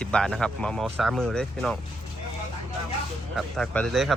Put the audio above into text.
บาทนะครับเหมาสามมือเลยพี่น้อง ครับทักไปได้เลยครับ